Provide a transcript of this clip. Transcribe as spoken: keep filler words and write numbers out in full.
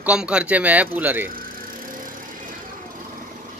कम खर्चे में है कूलर ये।